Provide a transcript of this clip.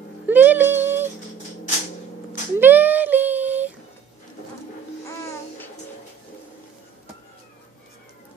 Lily! Lily!